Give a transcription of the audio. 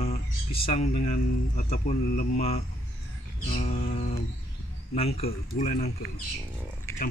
Pisang dengan ataupun lemak nangka, gulai nangka.